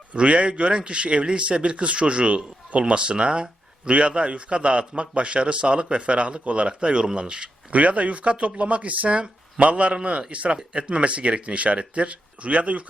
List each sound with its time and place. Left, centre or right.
0.2 s a man's voice: right
7.7 s speech: right
9.0 s speech: right